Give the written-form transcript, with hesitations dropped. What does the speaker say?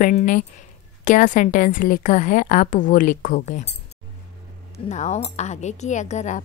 Friend ने क्या sentence लिखा है आप वो लिखोगे। नाउ आगे की अगर आप।